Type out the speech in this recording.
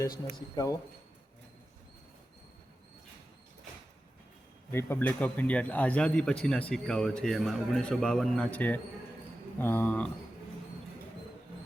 દેશના સિક્કાઓ, Republic of India એટલે આઝાદી પછીના સિક્કાઓ છે. એમાં 1952ના છે.